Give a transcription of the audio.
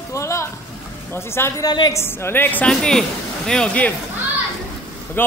Wala. O, si Santi na next. O, next, Santi. Mateo, give. Go.